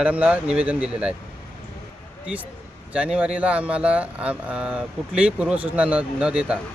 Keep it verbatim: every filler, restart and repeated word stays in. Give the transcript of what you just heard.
मॅडमला निवेदन दिलेलं आहे. तीस जानेवारीला आम्हाला आम- आ, कुठलीही पूर्वसूचना न न देता.